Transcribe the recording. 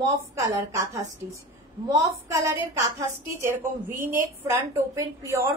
Mauve colour kantha stitch, mauve কালারের কাঁথা stitch, এরকম V neck, front open, pure.